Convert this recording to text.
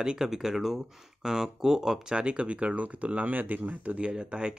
अभिकरणों को औपचारिक अभिकरणों की तुलना में अधिक महत्व दिया जाता है।